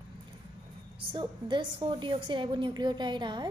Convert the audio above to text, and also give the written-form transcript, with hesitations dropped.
So this 4-deoxyribonucleotide are